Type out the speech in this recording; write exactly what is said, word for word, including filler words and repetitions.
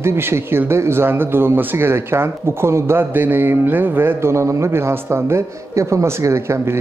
Bir şekilde üzerinde durulması gereken, bu konuda deneyimli ve donanımlı bir hastanede yapılması gereken bir